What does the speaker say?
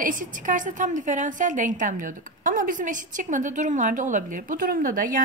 Eşit çıkarsa tam diferansiyel denklem diyorduk. Ama bizim eşit çıkmadığı durumlarda olabilir. Bu durumda da yani